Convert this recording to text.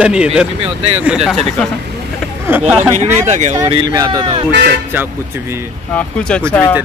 नहीं इधर। मेन्यू में होता है कुछ अच्छा लिखा हुआ? वो वाला मेन्यू नहीं था क्या, वो रील में आता था, कुछ अच्छा कुछ भी. हाँ, कुछ अच्छा. कुछ भी.